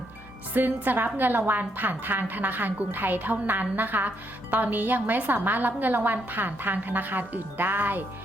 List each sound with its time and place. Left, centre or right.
0.5 s a woman's voice: right